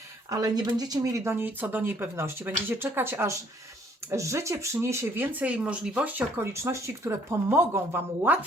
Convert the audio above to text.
Ale nie będziecie mieli co do niej pewności. Będziecie czekać, aż życie przyniesie więcej możliwości, okoliczności, które pomogą Wam łatwiej.